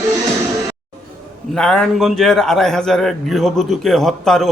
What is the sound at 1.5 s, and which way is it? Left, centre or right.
A man's voice, centre.